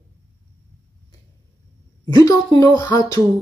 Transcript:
You don't know how to